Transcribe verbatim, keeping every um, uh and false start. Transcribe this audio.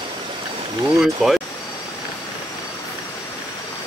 Ui,